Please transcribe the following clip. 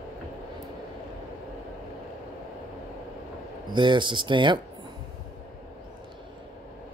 There's the stamp.